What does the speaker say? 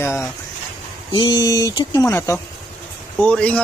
Kaya i-check nyo muna to. Or ingat.